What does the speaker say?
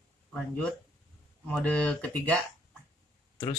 Lanjut mode ketiga. Terus.